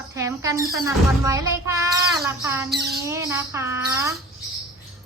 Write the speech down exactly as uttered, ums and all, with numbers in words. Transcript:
แถมกันสนั่นหวั่นไหวเลยค่ะ ราคานี้นะคะ